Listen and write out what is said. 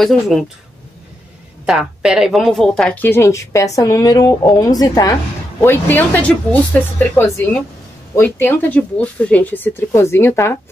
Eu junto. Tá, pera aí, vamos voltar aqui, gente. Peça número 11, tá? 80 de busto esse tricôzinho. 80 de busto, gente, esse tricôzinho, tá?